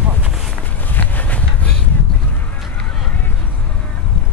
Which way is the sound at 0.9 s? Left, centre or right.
Left.